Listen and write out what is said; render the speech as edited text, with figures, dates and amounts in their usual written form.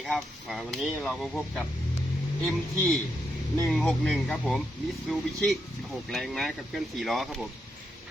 ครับวันนี้เรามาพบกับ MT 161 ครับผม Mitsubishi 16 แรงม้ากับเครื่อง4ล้อครับผม